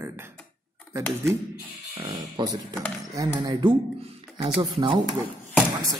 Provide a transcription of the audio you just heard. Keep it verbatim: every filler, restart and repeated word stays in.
That is the uh, positive terminal. And when I do, as of now, wait one second.